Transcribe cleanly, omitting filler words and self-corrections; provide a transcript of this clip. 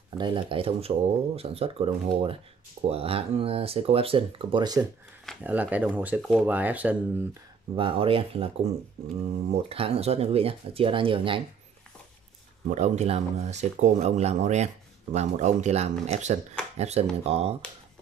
Đây là cái thông số sản xuất của đồng hồ này, của hãng Seiko Epson Corporation. Đó là cái đồng hồ Seiko và Epson và Orient là cùng một hãng sản xuất nha quý vị nhé, chia ra nhiều nhánh. Một ông thì làm Seiko, một ông làm Orient và một ông thì làm Epson. Epson thì có.